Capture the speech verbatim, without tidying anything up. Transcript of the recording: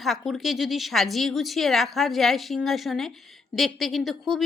ঠাকুরকে যদি সাজিয়ে গুছিয়ে রাখা যায় সিংহাসনে, দেখতে কিন্তু খুবই।